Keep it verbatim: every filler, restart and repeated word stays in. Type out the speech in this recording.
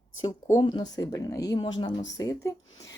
Цілком носибельна. Її можна носити.